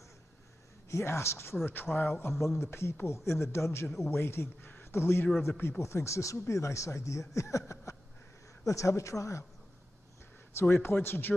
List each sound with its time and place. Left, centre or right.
0.8 s a man's voice: left
1.7 s speech: left
2.4 s a man's voice: left
5.8 s a man's voice: left
10.5 s speech: left